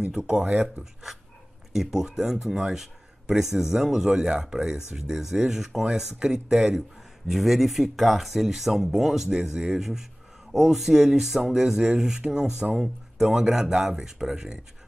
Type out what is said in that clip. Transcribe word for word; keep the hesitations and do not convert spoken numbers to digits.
Muito corretos. E, portanto, nós precisamos olhar para esses desejos com esse critério de verificar se eles são bons desejos ou se eles são desejos que não são tão agradáveis para a gente.